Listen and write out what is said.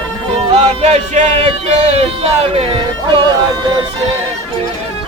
Bu ateşe kızları, bu ateşe.